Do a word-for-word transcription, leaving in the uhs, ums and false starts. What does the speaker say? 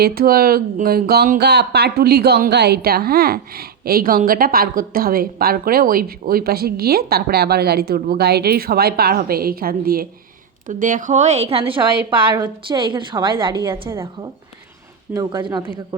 বেথুয়ার গঙ্গা, পাটুলি গঙ্গা এটা, হ্যাঁ, এই গঙ্গাটা পার করতে হবে। পার করে ওই ওই পাশে গিয়ে তারপরে আবার গাড়িতে উঠবো। গাড়িটাই সবাই পার হবে এইখান দিয়ে। তো দেখো, এইখানে সবাই পার হচ্ছে, এখানে সবাই দাঁড়িয়ে আছে, দেখো নৌকার জন্য অপেক্ষা।